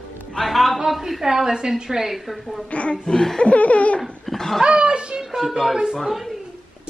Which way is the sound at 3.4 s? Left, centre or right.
Left.